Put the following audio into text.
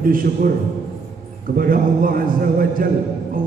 Syukur kepada Allah Azza wa Jalla.